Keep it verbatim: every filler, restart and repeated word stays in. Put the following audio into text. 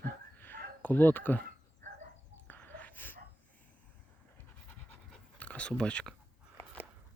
Колодка. Така собачка.